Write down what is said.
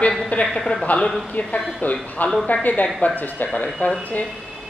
ভেতরে একটা করে ভালো লুকিয়ে থাকে, তো ওই ভালোটাকে দেখবার চেষ্টা করা, এটা হচ্ছে।